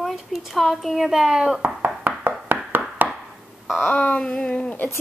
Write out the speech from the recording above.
Going to be talking about, it's